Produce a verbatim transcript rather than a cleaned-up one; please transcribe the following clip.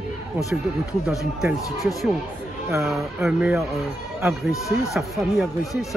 On se retrouve dans une telle situation. Euh, un maire euh, agressé, sa famille agressée, sa